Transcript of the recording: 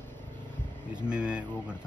इसमें मैं वो करता।